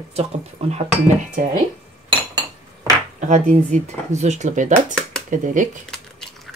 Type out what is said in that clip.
الثقب ونحط الملح تاعي. غادي نزيد زوج البيضات كذلك.